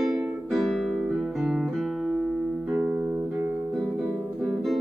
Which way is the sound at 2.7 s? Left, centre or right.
Centre.